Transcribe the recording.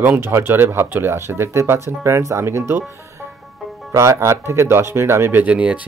এবং ঝরঝরে ভাব চলে আসে। দেখতে পাচ্ছেন ফ্রেন্ডস, আমি কিন্তু প্রায় 8 থেকে 10 মিনিট আমি ভেজে নিয়েছি।